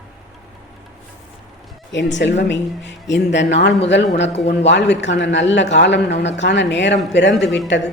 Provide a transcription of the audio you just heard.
என் செல்வமே, இந்த நாள் முதல் உனக்கு உன் வாழ்விற்கான நல்ல காலம், உனக்கான நேரம் பிறந்து விட்டது.